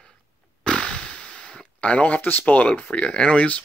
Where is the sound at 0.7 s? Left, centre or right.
Centre.